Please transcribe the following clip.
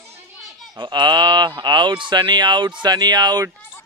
Out Sunny, out Sunny, out.